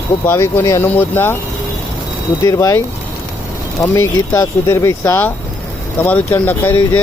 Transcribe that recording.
ખૂબ ભાવિકોની અનુમોદના. સુધીરભાઈ, અમી ગીતા સુધીરભાઈ શાહ, તમારું ચરણ નખાઈ રહ્યું છે.